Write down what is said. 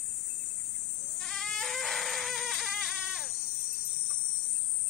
(no speech)